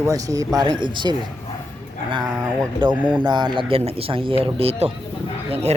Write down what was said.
Si paring Edsel na wag daw muna lagyan ng isang yero dito. Yung